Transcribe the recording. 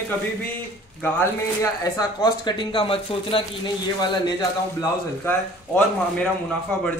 कभी भी गाल में या ऐसा कॉस्ट कटिंग का मत सोचना कि नहीं ये वाला ले जाता हूँ, ब्लाउज हल्का है और मेरा मुनाफा बढ़।